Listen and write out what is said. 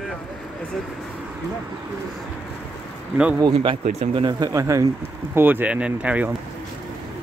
You're not walking backwards. I'm going to put my phone, pause it, and then carry on.